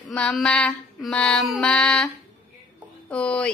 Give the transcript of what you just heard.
Mama, mama. Oi.